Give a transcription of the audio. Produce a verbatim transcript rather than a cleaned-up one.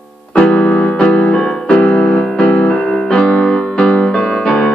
(no speech)